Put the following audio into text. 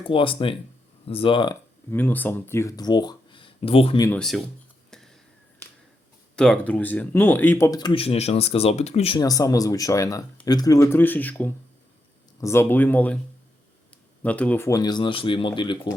Класний за мінусом тих двох мінусів. Так, друзі. Ну і по підключенню ще не сказав. Підключення саме звичайне. Відкрили кришечку, заблимали. На телефоні знайшли модельку.